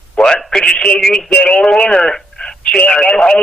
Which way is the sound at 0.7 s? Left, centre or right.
Left.